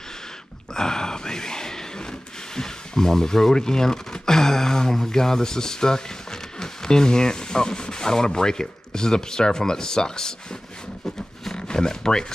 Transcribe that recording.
Oh, baby. I'm on the road again. Oh my God, this is stuck in here. Oh, I don't want to break it. This is the styrofoam that sucks and that breaks.